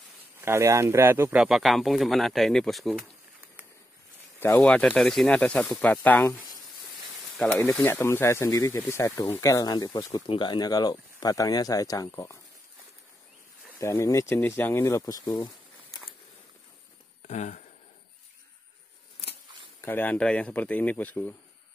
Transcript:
Kaliandra itu berapa kampung cuman ada ini bosku. Jauh ada dari sini ada satu batang. Kalau ini punya teman saya sendiri, jadi saya dongkel nanti bosku tunggaknya. Kalau batangnya saya cangkok. Dan ini jenis yang ini loh bosku. Nah, kaliandra yang seperti ini bosku.